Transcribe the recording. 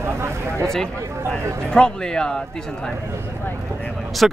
We'll see. It's probably a decent time. So.